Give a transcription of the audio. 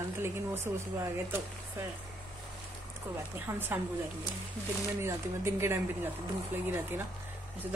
था, लेकिन वो सुबह सुबह आ गए, तो फिर कोई बात नहीं, हम शाम को जाएंगे। दिन में नहीं जाती मैं, दिन के टाइम पे नहीं जाती, धूप लगी रहती है ना। वैसे तो।